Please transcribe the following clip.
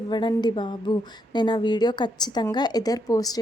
ఇవ్వడండి బాబు. నేను ఆ వీడియో ఖచ్చితంగా ఎదర్ పోస్ట్.